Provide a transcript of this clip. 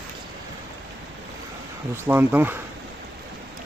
Руслан там.